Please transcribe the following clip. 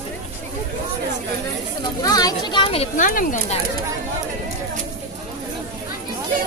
Ha, Ayça gelmedi. Pınar'la mı gönderdi?